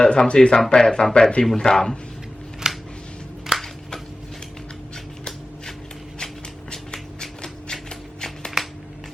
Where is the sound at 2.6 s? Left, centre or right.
Right.